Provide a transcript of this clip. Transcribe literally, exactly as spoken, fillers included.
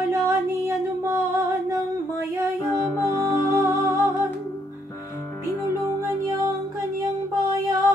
Wala ni anuman ang mayayaman. Tinulungan niya ang kanyang bayan.